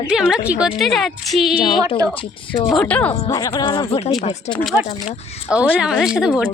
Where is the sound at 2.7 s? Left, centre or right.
Centre; by 4.1 s left.